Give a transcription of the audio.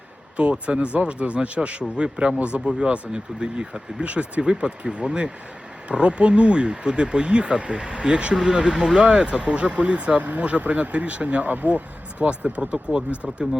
То це не завжди означає, що ви прямо зобов'язані туди їхати. В більшості випадків вони пропонують туди поїхати, і якщо людина відмовляється, то вже поліція може прийняти рішення або скласти протокол адміністративного.